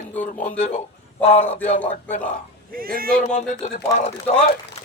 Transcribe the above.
হিন্দুর মন্দিরও পাহারা দেওয়া লাগবে না। হিন্দুর মন্দির যদি পাহারা দিতে হয়,